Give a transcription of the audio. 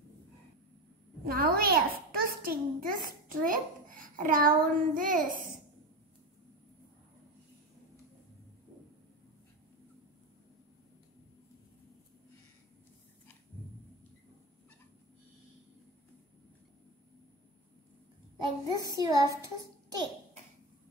Now we have to stick this strip round this. Like this you have to stick.